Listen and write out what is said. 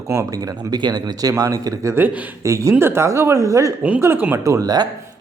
அப்படிங்கிற நம்பிக்கை எனக்கு நிச்சயமாக எனக்கு இருக்குது. இந்த தகவல்கள் உங்களுக்கு மட்டும் இல்லை.